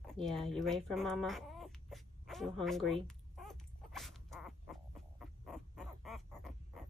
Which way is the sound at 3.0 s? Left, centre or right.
Centre.